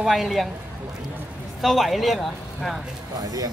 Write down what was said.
ไวเลียง สวัยเลียงเหรอ สายเรียง